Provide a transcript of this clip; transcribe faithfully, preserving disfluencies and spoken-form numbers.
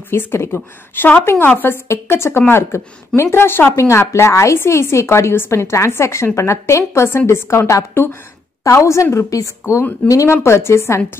Fees கிடைக்கும். Shopping offers எக்கச்சக்கமா இருக்கு. மிந்த்ரா ஷாப்பிங் ஆப்ல ICICI card use பண்ணி டிரான்சாக்ஷன் பண்ணா ten percent discount up to thousand ருபீஸ்க்கும் minimum purchase and.